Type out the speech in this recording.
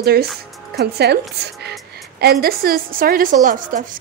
Consent. And this is, sorry, there's a lot of stuff.